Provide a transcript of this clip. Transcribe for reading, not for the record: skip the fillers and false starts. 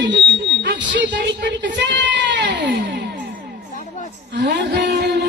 अक्षी बारीक पण कसं?